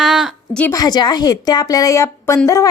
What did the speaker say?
जी भाज्या आहेत त्या आपल्याला या 15